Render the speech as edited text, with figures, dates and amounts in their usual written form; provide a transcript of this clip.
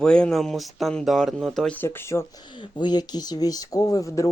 Воєнному стандартно. Тобто, якщо ви якийсь військовий вдруг.